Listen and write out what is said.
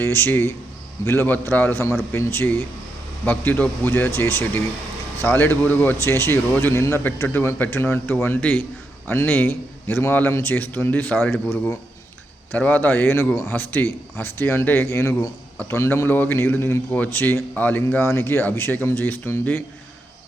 చేసి బిల్వపత్రాలు సమర్పించి భక్తితో పూజ చేసేటివి. సాలెడు పురుగు వచ్చేసి రోజు నిన్న పెట్టినటువంటి అన్నీ నిర్మూలం చేస్తుంది సాలెడు పురుగు. తర్వాత ఏనుగు, హస్తి, హస్తి అంటే ఏనుగు. ఆ తొండంలోకి నీళ్లు నింపుకువచ్చి ఆ లింగానికి అభిషేకం చేస్తుంది.